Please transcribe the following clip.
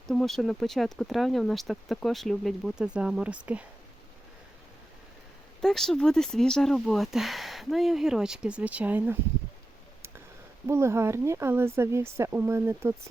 Тому що на початку травня в нас також люблять бути заморозки. Так що буде свіжа робота. Ну і огірочки, звичайно. Були гарні, але завівся у мене тут.